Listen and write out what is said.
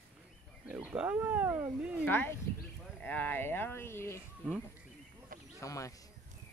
Meu cavalinho. Ela e esse. São mansos.